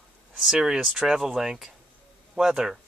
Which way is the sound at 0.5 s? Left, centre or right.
Centre.